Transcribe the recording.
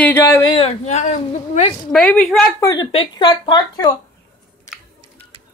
Drive either. Baby Shrek versus Big Shrek Part 2.